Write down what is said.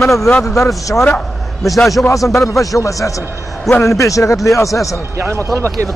دلوقتي تدرس في الشوارع مش لاقي شغل أصلا، البلد ما فيهاش شغل أساسا، وإحنا نبيع شركات ليه أساسا؟ يعني مطالبك إيه؟